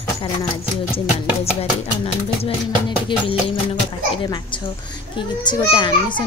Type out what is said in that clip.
କାରଣ ଆଜି ହେଉଛି ନନଭେଜ୍ ବାରି। ଆଉ ନନଭେଜ୍ ବାରି ମାନେ ଟିକେ ବିଲେଇମାନଙ୍କ ପାଟିରେ ମାଛ କି କିଛି ଗୋଟେ ଆମିଷ।